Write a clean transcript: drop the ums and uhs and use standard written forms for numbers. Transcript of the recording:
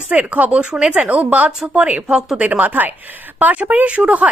খবর শুনে যেন বাজ পড়ে ভক্তদের মাথায়। পাশাপাশি শুরু হয়।